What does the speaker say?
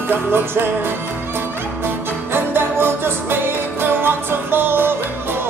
Got no chance, and that will just make me want some more and more.